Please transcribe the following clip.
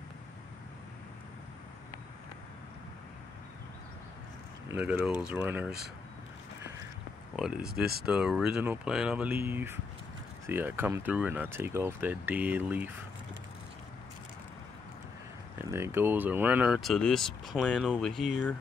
Look at those runners. What is this, the original plant, I believe? See, I come through and I take off that dead leaf. And then goes a runner to this plant over here.